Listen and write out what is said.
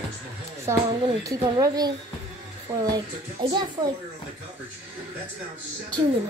So I'm going to keep on rubbing for like, I guess like 2 minutes.